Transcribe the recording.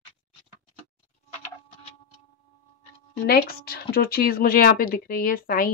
Next जो चीज़ मुझे यहाँ पे दिख रही है, साइन।